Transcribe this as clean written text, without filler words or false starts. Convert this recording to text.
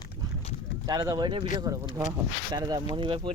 চারে যাবো, এটা ভিডিও করো বন্ধু। চারে যাবো মনির ভাই।